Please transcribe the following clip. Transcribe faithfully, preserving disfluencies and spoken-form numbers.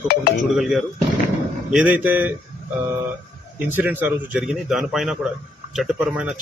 చూడగలిగారు. ఏదైతే ఇన్సిడెంట్స్ ఆ రోజు జరిగినాయి, దానిపైన కూడా చట్టపరమైన.